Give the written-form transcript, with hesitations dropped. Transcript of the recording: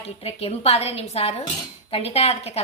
ಇಟ್ಟರೆ ಕೆಂಪಾದರೆ ನಿಮ್ಮ ಸಾರು ಖಂಡಿತ ಅದಕ್ಕೆ.